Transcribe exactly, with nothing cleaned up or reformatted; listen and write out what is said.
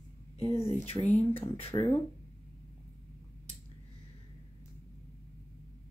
It is a dream come true.